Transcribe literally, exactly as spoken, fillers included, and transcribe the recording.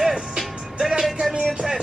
They gotta catch me in traffic.